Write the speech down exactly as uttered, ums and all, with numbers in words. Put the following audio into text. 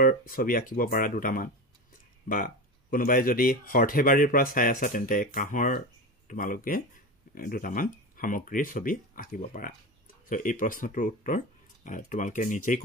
ছবি আঁকিব পাৰা দুটামান, বা কোনোবাই যদি সৰ্থেবাৰীৰ পৰা চাই আছা তেন্তে কাঁহৰ তোমালোকে দুটামান সামগ্ৰীৰ ছবি আঁকিব পাৰা। চ' এই প্ৰশ্নটোৰ উত্তৰ তোমালোকে নিজেই।